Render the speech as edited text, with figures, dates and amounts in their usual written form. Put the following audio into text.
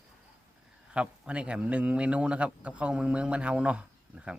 ครับ วันนี้แถมหนึ่งเมนูนะครับ กับข้าวเมืองๆ บ้านเฮาเนาะ นะครับ